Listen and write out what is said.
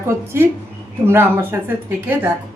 করছি, তোমরা আমার সাথে থেকে দেখো।